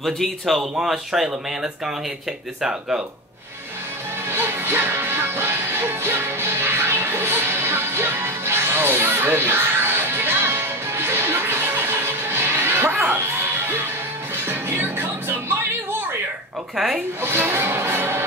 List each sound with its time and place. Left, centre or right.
0.0 s speech: centre
4.3 s music: right
14.5 s music: right
16.7 s speech: centre
17.2 s music: right